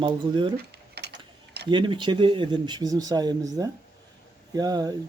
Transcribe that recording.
Algılıyorum. Yeni bir kedi edinmiş bizim sayemizde. Ya.